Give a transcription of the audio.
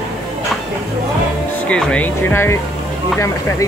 Excuse me, do you know how much about these?